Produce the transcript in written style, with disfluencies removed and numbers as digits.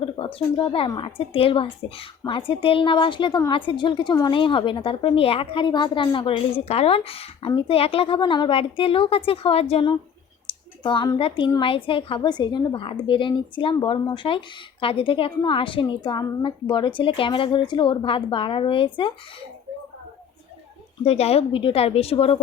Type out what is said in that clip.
কত সুন্দর হবে। আর মাছের তেল ভাসছে, মাছের তেল না ভাসলে তো মাছের ঝোল কিছু মনেই হবে না। তারপরে আমি এক হাঁড়ি ভাত রান্না করে নিয়েছি, কারণ আমি তো একলা খাবো না, আমার বাড়িতে লোক আছে খাওয়ার জন্য। তো আমরা তিন মাই ছাই খাবো, সেই জন্য ভাত বেড়ে নিচ্ছিলাম। বরমশাই কাজে থেকে এখনও আসেনি, তো আমার বড় ছেলে ক্যামেরা ধরেছিল, ওর ভাত বাড়া রয়েছে। তো যাই হোক, ভিডিওটা আর বেশি বড়।